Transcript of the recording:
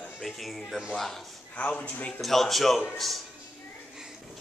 Making them laugh. How would you make them Tell laugh? jokes.